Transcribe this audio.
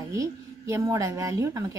ஆகி எம்மோட வேல்யூ நமக்கு.